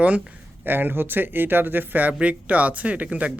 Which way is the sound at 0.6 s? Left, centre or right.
Right.